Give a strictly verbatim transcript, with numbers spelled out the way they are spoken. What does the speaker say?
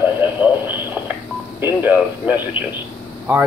End of messages. All right.